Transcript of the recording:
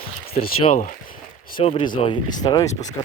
Стирчало. Все обрізаю і стараюсь пускати.